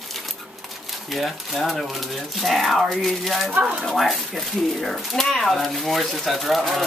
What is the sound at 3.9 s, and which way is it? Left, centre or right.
Speech, centre.